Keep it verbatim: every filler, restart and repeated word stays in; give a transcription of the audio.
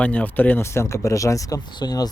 Авторинок стоянка Бережанська. Сьогодні у нас.